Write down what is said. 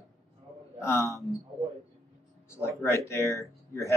So like right there, your head.